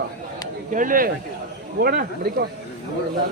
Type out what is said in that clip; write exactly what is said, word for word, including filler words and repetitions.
ಕೇಳಿ ಹೋಗೋಣ ಮಡಿಕೋ.